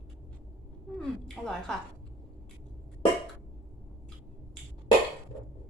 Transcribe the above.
อร่อยค่ะ